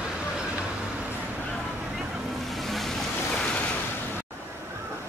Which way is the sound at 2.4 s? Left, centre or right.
Centre.